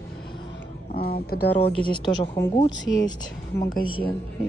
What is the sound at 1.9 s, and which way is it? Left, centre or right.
Speech, centre.